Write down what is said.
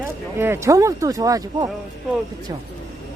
예, 정읍도 좋아지고. 또 그렇죠.